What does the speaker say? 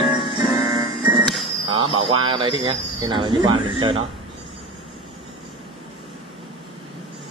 Đó, bỏ qua đấy đi nhá. Khi nào nó đi qua mình chơi nó.